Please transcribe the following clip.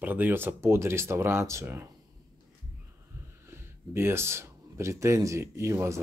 Продается под реставрацию, без претензий и возражений.